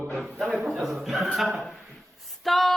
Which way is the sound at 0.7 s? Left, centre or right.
Centre.